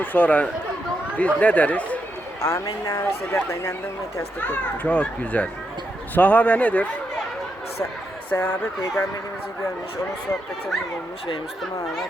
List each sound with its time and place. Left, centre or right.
0.0 s speech: left
2.4 s speech: left
3.3 s speech: left
4.4 s speech: left
8.3 s speech: left